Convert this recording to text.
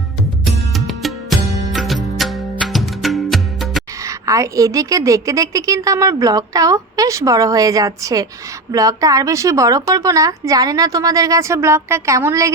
আর এদিকে দেখতে দেখতে কিন্তু আমার ব্লগটাও বেশ বড় হয়ে যাচ্ছে। ব্লগটা আর বেশি বড় করব না, জানি না তোমাদের কাছে ব্লগটা কেমন লেগে।